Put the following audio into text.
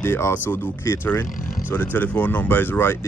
They also do catering. So the telephone number is right there.